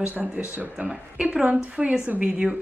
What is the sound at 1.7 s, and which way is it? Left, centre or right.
Speech, centre.